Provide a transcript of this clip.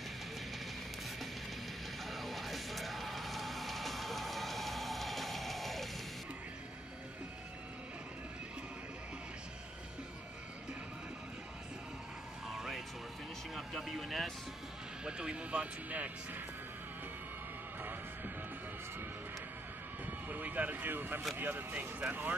All right, so we're finishing up W and S. What do we move on to next? What do we got to do? Remember the other things that aren't.